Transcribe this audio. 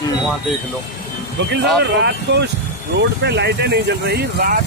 वहाँ देख लो। वकील साहब, रात को रोड पे लाइटें नहीं जल रही, रात।